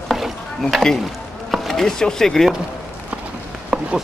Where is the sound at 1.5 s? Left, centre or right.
Centre.